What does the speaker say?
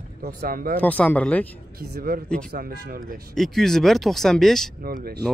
91 91lik 201 95 05. 201 95 05.